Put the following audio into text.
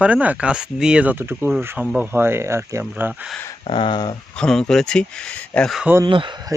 পারে না, কাঁচ দিয়ে যতটুকু সম্ভব হয় আর কি আমরা খনন করেছি। এখন।